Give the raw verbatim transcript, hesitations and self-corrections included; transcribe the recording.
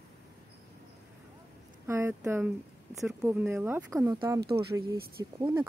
А это церковная лавка, но там тоже есть иконы.